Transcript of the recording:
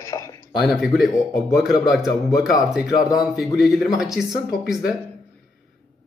Aynen Feghouli o Abubakar'a bıraktı. Abubakar tekrardan Feghouli'ye gelir mi? Hutchinson, top bizde.